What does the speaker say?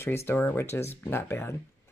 Store, which is not bad.